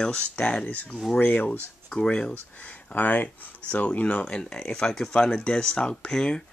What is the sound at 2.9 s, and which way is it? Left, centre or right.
Speech, left.